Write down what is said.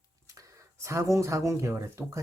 4040 계열에 똑같이.